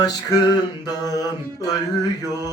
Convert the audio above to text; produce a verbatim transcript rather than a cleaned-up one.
Aşkından ölüyorum.